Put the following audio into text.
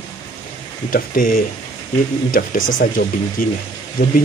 Nitafute sasa job ingine. Job.